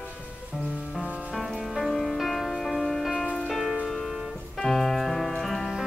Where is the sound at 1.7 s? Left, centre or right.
Centre.